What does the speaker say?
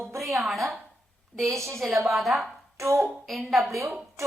ധുബ്രിയാണ് ദേശീയ ജലപാത 2 NW2.